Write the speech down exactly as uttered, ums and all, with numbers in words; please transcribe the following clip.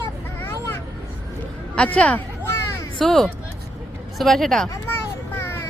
അച്ഛാ, സു സുഭാഷേട്ടാ.